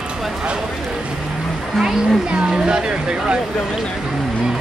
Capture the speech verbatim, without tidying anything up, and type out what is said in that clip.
I know. Out here, take a ride. Go in there.